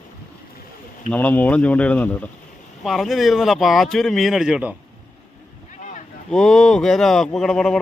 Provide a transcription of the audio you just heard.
നമ്മുടെ മോളും ചൂണ്ടയിടുന്നുണ്ട് കേട്ടോ. പറഞ്ഞു തീരുന്നില്ല, പാച്ചൂര് മീൻ അടിച്ചു കേട്ടോ. ഓ കേരാ പട പട.